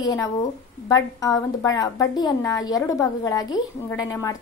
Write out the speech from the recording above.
ನಾವು ಒಂದು ಬಡ್ಡಿಯನ್ನು ಎರಡು ಭಾಗಗಳಾಗಿ ವಿಂಗಡಣೆ ಮಾಡ್ತೀವಿ.